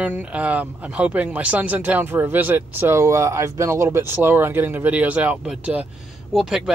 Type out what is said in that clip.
I'm hoping. My son's in town for a visit, so I've been a little bit slower on getting the videos out, but we'll pick back.